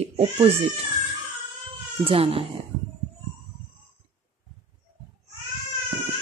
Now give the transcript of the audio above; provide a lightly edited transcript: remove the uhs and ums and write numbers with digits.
Opposite जाना है।